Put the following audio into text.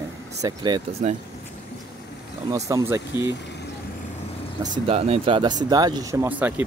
Secretas, né? Então nós estamos aqui na cidade, na entrada da cidade. Deixa eu mostrar aqui.